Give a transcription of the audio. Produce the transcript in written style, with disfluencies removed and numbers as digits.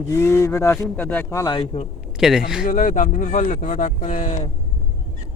জি বেটা চিন্তা দেখ ভালো আইছো। কে রে? আমি চলে দাম দিছিল ফললে তো বেটা করে।